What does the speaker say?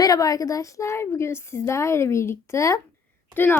Merhaba arkadaşlar. Bugün sizlerle birlikte dün